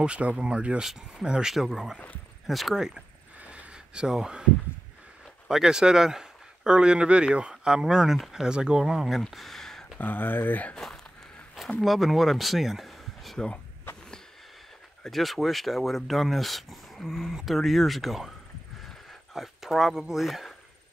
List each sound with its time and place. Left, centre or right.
0.0 s speech: centre
3.3 s a sound: right
5.5 s speech: centre
9.3 s a sound: centre
9.9 s speech: left
11.8 s speech: centre
15.0 s speech: centre
19.3 s speech: centre